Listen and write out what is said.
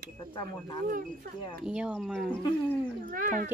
Có cho một nắm mình kia. Yo mà.